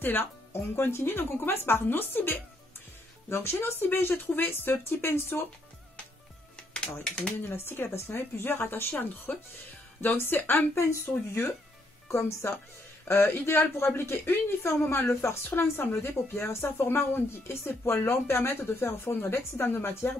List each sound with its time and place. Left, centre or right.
0.0 s speech: left
6.7 s speech: centre
7.4 s speech: left
10.7 s speech: left
12.3 s speech: left
14.2 s speech: left